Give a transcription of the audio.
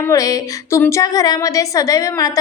मुळे तुमच्या घरामध्ये सदैव माता.